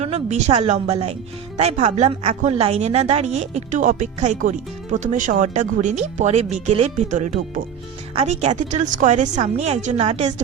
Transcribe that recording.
জন্য বিশাল লম্বা লাইন। তাই ভাবলাম এখন লাইনে না দাঁড়িয়ে একটু অপেক্ষাই করি, প্রথমে শহরটা ঘুরে নিই, পরে বিকেলে ভেতরে ঢুকবো। আর এই ক্যাথিড্রাল স্কোয়ারের সামনেই একজন আর্টিস্ট।